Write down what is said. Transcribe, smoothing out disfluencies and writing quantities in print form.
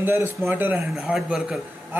Younger, smarter and hard worker.